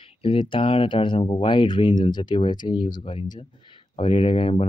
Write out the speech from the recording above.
यो चाहिँ टाढा टाढासम्मको wide range हुन्छ, त्यो भएर चाहिँ युज गरिन्छ। अब रेडियोग्राम।